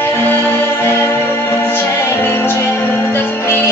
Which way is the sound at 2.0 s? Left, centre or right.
Left.